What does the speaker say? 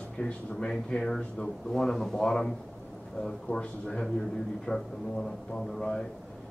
Classifications of maintainers. The one on the bottom, of course, is a heavier duty truck than the one up on the right.